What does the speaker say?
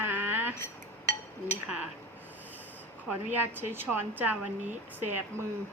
นี่ค่ะ ขออนุญาตใช้ช้อนจ้าวันนี้แสบมือ